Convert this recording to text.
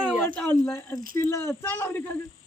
वाट आणलाय आणि तिला चालवली का ग?